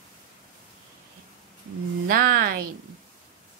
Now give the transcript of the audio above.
9.